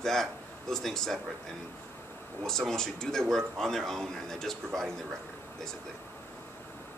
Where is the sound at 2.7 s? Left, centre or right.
Centre.